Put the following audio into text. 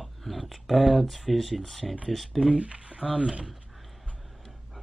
Au nom du Père, du Fils et du Saint-Esprit. Amen.